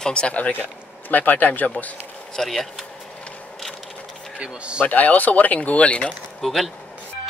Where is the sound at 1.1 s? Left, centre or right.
Left.